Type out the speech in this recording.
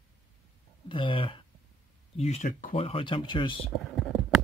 They're used to quite high temperatures.